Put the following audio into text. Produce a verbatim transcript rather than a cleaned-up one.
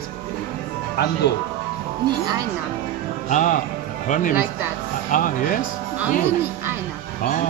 Ando. Ni Aina. Ah, her name is Like that. Ah, yes. Ando ni Aina. Ah.